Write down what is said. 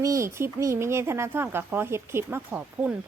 นี่คลิปนี้แม่ใหญ่ธนาธรก็ขอเฮ็ดคลิปมาขอบคุณ